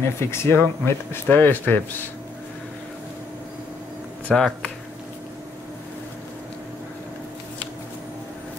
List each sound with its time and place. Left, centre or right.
0.2 s speech: left
4.3 s speech: centre